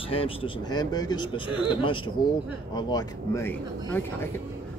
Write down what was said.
Hamsters and hamburgers, but most of all, I like me. Okay.